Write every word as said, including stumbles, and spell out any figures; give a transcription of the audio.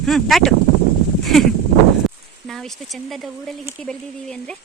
ಹ್ಞೂ ದಾಟು. ನಾವಿಷ್ಟು ಚಂದದ ಊರಲ್ಲಿ ಹುಟ್ಟಿ ಬೆಳೆದಿದ್ದೀವಿ ಅಂದರೆ.